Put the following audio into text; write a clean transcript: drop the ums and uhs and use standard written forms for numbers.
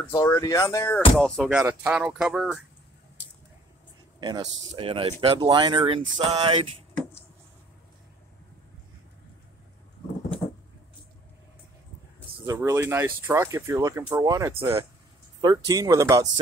It's already on there. It's also got a tonneau cover and a bed liner inside. This is a really nice truck if you're looking for one. It's a 13 with about